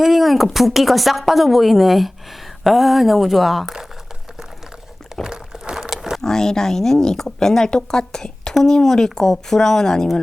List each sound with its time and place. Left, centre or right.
0.0 s speech: centre
5.2 s rowboat: centre
5.9 s a sound: centre
6.2 s speech: centre